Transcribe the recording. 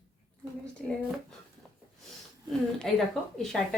বৃষ্টি লেগে গেল। এই দেখো, এই শার্টটা।